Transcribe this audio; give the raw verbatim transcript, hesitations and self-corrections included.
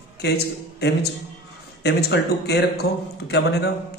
K M is M equal to K रखो तो क्या बनेगा?